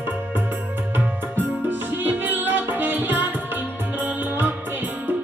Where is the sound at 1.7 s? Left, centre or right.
Right.